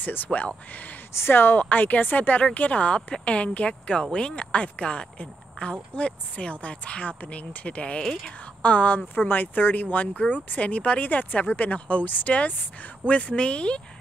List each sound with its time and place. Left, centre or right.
0.0 s speech: left
1.1 s speech: left
1.6 s speech: left
8.0 s speech: centre
8.6 s speech: left